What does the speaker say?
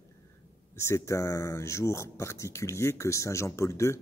C'est un jour particulier que Saint Jean-Paul II